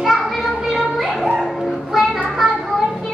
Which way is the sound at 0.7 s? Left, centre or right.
Centre.